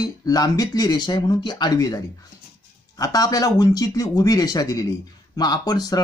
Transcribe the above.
लांबीतली रेषा आहे म्हणून ती आडवी झाली. आता आपल्याला उंचीतली उभी रेषा दिलेली आहे. मग आपण सरळ.